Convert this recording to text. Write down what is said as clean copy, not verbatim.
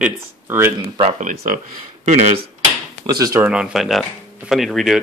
it's written properly, so who knows. Let's just turn it on and find out. If I need to redo it,